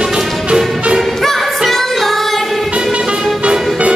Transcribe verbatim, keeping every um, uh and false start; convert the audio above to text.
Rotten smelly lime.